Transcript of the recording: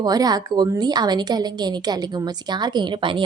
ഒരാൾക്ക് ഒന്നി അവനിക്ക് അല്ലെങ്കിൽ എനിക്ക് അല്ലെങ്കിൽ ഉമ്മച്ചിക്ക് ആർക്കെങ്കിലും പനി.